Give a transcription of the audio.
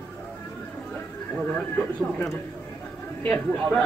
All right, you got this on the camera. Yeah.